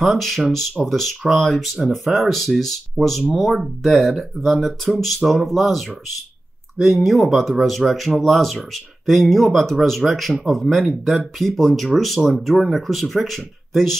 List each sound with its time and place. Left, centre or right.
0.0 s speech: centre